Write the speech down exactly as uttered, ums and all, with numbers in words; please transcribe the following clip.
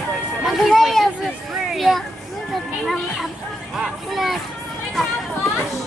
Monkey's like, this is great.